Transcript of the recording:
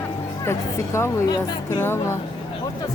Так цікаво і яскраво.